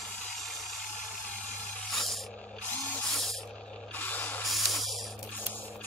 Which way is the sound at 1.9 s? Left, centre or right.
Centre.